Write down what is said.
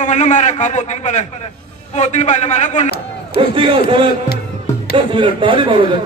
मैं रखा बहुत दिन पहले मैंने कुश्ती का समय 10 मिनट, ताली मारो।